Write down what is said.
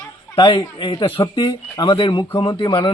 তাই এটা সত্যি আমাদের মুখ্যমন্ত্রী মাননীয়।